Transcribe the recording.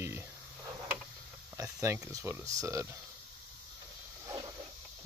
I think is what it said.